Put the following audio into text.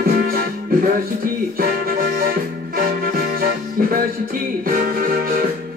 You brush your teeth. You brush your teeth.